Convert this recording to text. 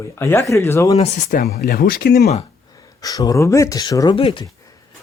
А як реалізована система? Лягушки нема. Що робити? Що робити?